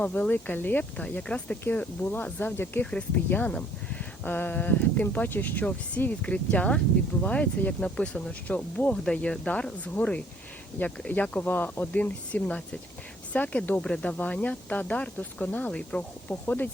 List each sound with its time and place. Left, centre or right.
0.0 s speech: centre